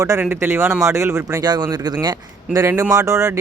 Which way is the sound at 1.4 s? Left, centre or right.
Right.